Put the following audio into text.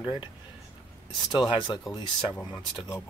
It still has like at least several months to go.